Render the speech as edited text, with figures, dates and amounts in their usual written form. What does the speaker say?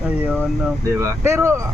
Ayun, no. Di ba? Pero